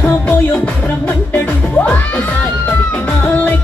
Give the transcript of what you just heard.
పోయో రమ్మంటాడు. ఒక్కసారి పడితే.